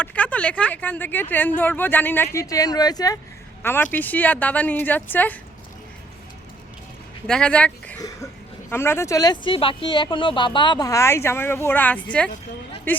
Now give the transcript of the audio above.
কটকা তো লেখা। এখান থেকে ট্রেন ধরবো, জানি না কি ট্রেন রয়েছে। আমার পিসি আর দাদা নিয়ে যাচ্ছে, দেখা যাক। আমরা তো চলে এসেছি, বাকি এখনো বাবা, ভাই, জামাইবাবু ওরা আসছে।